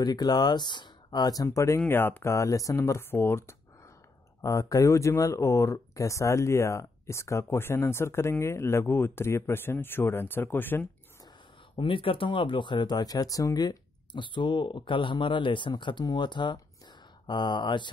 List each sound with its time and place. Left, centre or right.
0.0 s speech: left
1.9 s speech: left
2.3 s speech: left
4.4 s speech: left
11.8 s speech: left
14.1 s speech: left
16.5 s a sound: left